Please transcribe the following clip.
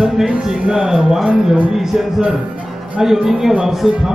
陈美景的王有利先生，还有音乐老师唐。